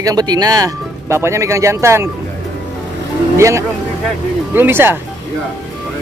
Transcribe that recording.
Megang betina, bapaknya megang jantan. Dia belum bisa sini. Belum bisa? Iya.